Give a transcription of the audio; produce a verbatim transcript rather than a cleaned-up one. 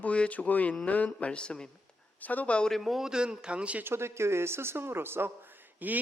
당부해 주고 있는 말씀입니다. 사도 바울이 모든 당시 초대교회의 스승으로서 이